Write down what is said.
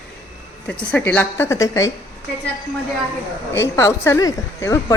त्याच्यासाठी लागतं का ते काही? त्याच्यात मध्ये आहे. ए, पाऊस चालू आहे का? ते बघ.